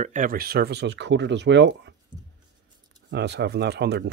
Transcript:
Every surface is coated as well, as having that 100.